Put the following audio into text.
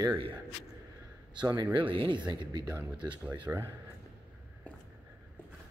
Area. So, I mean, really anything could be done with this place, right?